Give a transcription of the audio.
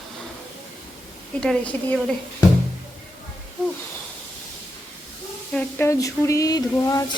এটা রেখে দিয়ে এবারে একটা ঝুড়ি ধোয়া।